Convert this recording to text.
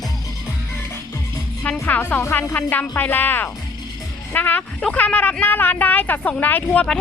คันขาวสองคัน คันดำไปแล้ว นะคะ ลูกค้ามารับหน้าร้านได้จัดส่งได้ทั่วประเทศ